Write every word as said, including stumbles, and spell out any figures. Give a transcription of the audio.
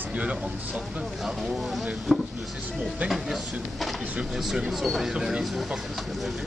Gjøre ansatte på en del, som du sier, småting. I sum, i sum, I sum så blir det så blir det faktisk en del.